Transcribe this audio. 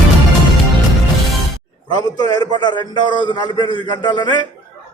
ప్రభుత్వం ఏర్పడ్డ రెండవ రోజు 48 గంటలనే.